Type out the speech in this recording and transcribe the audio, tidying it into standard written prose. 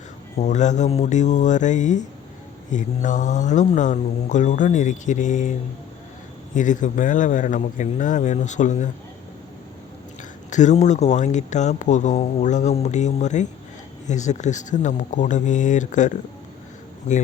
உலக முடிவு வரை என்னாலும் நான் உங்களுடன் இருக்கிறேன். இதுக்கு மேலே வேறு நமக்கு என்ன வேணும் சொல்லுங்கள்? திருமுழுக்கு வாங்கிட்டா போதும், உலகம் முடியும் வரை இயேசு கிறிஸ்து நம்ம கூடவே இருக்கார். ஓகே.